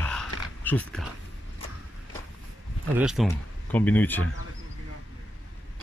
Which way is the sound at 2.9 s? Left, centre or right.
Centre.